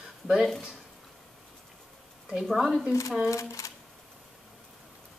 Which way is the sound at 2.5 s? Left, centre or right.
Centre.